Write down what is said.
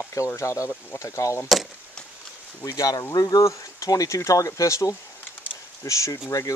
Killers out of it, what they call them. We got a Ruger 22 target pistol, just shooting regular.